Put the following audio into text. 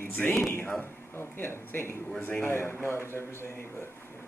Zany, huh? Oh, yeah, zany. We're zany now. I didn't know I was ever zany, but.